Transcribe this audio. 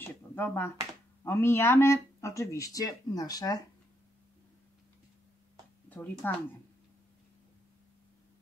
Się podoba. Omijamy oczywiście nasze tulipany.